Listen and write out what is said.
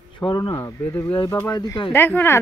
সরো না, বেঁধে এই বাবা এদিকে আয়। দেখো না।